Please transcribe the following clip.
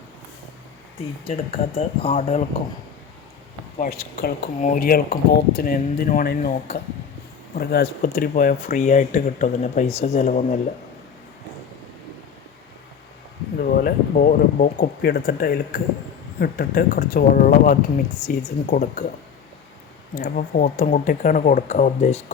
തീറ്റെടുക്കാത്ത ആടുകൾക്കും പശുക്കൾക്കും മൂരികൾക്കും പോത്തിനും എന്തിനു വേണമെങ്കിലും നോക്കാം. മൃഗാശുപത്രി പോയാൽ ഫ്രീ ആയിട്ട് കിട്ടും, അതിന് പൈസ ചിലവൊന്നുമില്ല. ഇതുപോലെ ഒരു കുപ്പി എടുത്തിട്ട് അതിലേക്ക് ഇട്ടിട്ട് കുറച്ച് വെള്ളമാക്കി മിക്സ് ചെയ്ത് കൊടുക്കുക. ഞാനിപ്പോൾ പോത്തും കുട്ടിക്കാണ് കൊടുക്കാൻ ഉദ്ദേശിക്കുന്നത്.